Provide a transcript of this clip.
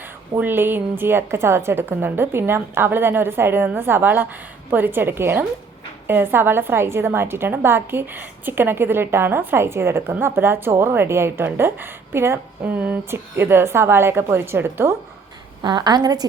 ഉള്ളി ഇഞ്ചി ഒക്കെ ചതച്ചെടുക്കുന്നുണ്ട്. പിന്നെ അവൾ തന്നെ ഒരു സൈഡിൽ നിന്ന് സവാള പൊരിച്ചെടുക്കുകയാണ്. സവാള ഫ്രൈ ചെയ്ത് മാറ്റിയിട്ടാണ് ബാക്കി ചിക്കനൊക്കെ ഇതിലിട്ടാണ് ഫ്രൈ ചെയ്തെടുക്കുന്നത്. അപ്പോൾ ആ ചോറ് റെഡി ആയിട്ടുണ്ട്. പിന്നെ ഇത് സവാളയൊക്കെ പൊരിച്ചെടുത്തു. അങ്ങനെ.